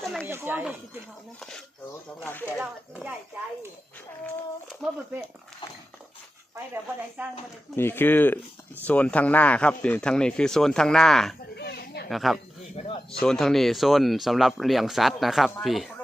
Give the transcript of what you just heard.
นี่คือโซนทางหน้าครับนี่ทางนี้คือโซนทางหน้า นะครับ โซนทางนี้โซนสำหรับเลี้ยงสัตว์นะครับพี่